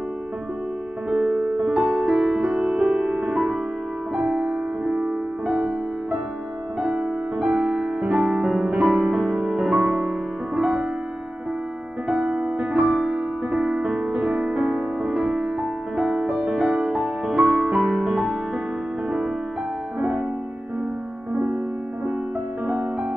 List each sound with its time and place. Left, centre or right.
1.1 s music: centre
2.6 s music: centre
6.8 s music: centre
7.3 s music: centre
12.1 s music: centre